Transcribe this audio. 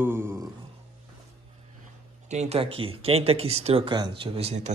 Quem tá aqui? Quem tá aqui se trocando? Deixa eu ver se ele tá